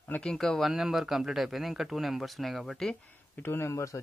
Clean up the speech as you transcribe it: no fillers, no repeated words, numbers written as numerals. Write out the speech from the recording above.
మనకి ఇంకా 1 number complete అయిపోయింది, ఇంకా 2 నెంబర్స్ ఉన్నాయి కాబట్టి ఈ 2 నెంబర్స్.